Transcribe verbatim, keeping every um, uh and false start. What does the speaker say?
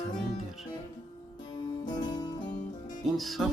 Sənindir. İnsaf.